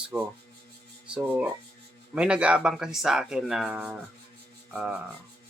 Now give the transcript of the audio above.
Ko. So, may nag-aabang kasi sa akin na